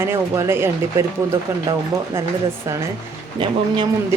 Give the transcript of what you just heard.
അതുപോലെ അണ്ടിപ്പരിപ്പും ഇതൊക്കെ ഉണ്ടാകുമ്പോൾ നല്ല രസമാണ്. ഞാൻ മുന്തിരി.